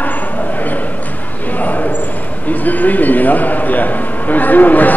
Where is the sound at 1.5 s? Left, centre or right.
Left.